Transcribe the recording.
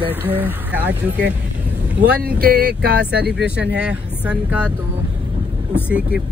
बैठे हैं आज जो के 1K का सेलिब्रेशन है हसन का, तो उसी की।